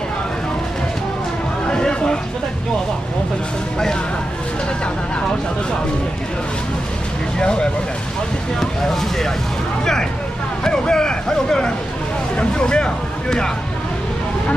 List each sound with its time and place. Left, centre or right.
1.7 s a sound: left
7.3 s speech: left
10.6 s vehicle: centre
12.4 s speech: left